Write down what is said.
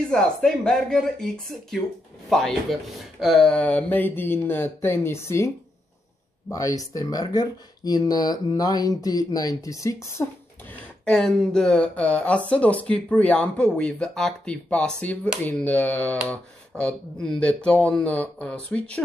Is a Steinberger XQ5, made in Tennessee by Steinberger in 1996, and a Sadowsky preamp with active passive in the tone switch.